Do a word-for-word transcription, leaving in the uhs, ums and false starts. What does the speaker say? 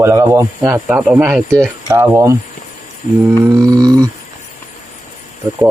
แล้วครับผม อ่าตัดออกมาให้เจ ครับผม อืม แต่ก็